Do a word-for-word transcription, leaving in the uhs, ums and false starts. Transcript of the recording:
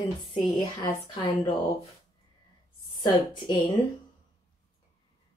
You can see it has kind of soaked in.